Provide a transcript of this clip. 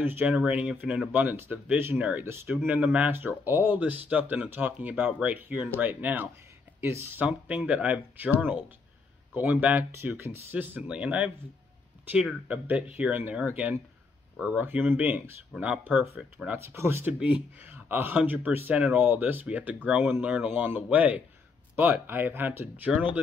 Generating infinite abundance, the visionary, the student and the master, all this stuff that I'm talking about right here and right now is something that I've journaled going back to consistently. And I've teetered a bit here and there. Again, we're all human beings. We're not perfect. We're not supposed to be 100% at all this. We have to grow and learn along the way. But I have had to journal this.